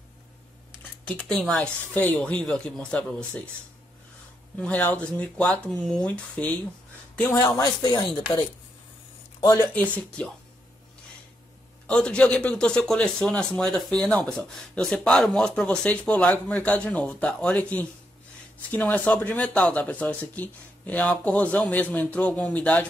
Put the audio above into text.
O que que tem mais feio, horrível aqui pra mostrar pra vocês? Um real 2004, muito feio. Tem um real mais feio ainda, peraí. Olha esse aqui, ó. Outro dia alguém perguntou se eu coleciono as moedas feias. Não, pessoal. Eu separo, mostro pra vocês, depois eu largo pro mercado de novo, tá? Olha aqui. Isso aqui não é sobra de metal, tá, pessoal? Isso aqui é uma corrosão mesmo. Entrou alguma umidade.